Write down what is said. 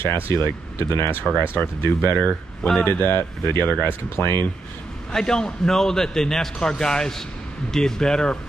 Chassis? Like, did the NASCAR guys start to do better when they did that? Did the other guys complain? I don't know that the NASCAR guys did better.